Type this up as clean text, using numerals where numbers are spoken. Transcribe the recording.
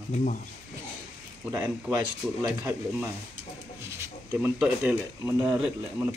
Lemar. U da em kwai chitu lai khait le ma. Te mynta te le, mynta rit le, mynta.